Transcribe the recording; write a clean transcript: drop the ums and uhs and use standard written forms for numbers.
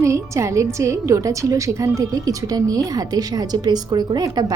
চালের যে ডোটা ছিল সেখান থেকে কিছুটা নিয়ে হাতের সাহায্যে প্রেস করে করে একটা